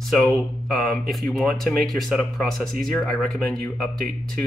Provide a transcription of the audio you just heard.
So if you want to make your setup process easier, I recommend you update to